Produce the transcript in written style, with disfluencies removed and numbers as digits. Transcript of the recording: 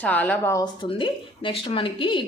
చాలా బాగా వస్తుంది. నెక్స్ట్ మనకి.